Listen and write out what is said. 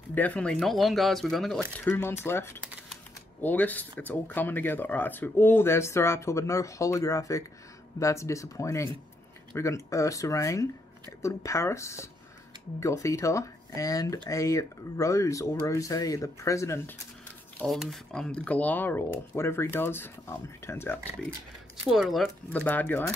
Definitely not long, guys. We've only got like 2 months left. August, it's all coming together. All right, so, oh, there's Staraptor, but no holographic. That's disappointing. We've got an Ursaring, a little Paris, Gothita, and a Rose or Rose, the president of the Galar or whatever he does. He turns out to be, spoiler alert, the bad guy.